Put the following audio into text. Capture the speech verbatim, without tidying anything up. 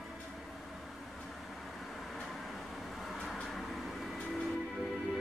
(no speech)